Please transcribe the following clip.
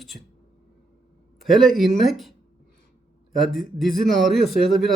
için. Hele inmek, ya dizin ağrıyorsa ya da biraz